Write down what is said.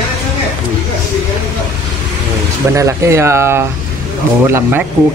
Bên đây là cái bộ làm mát của.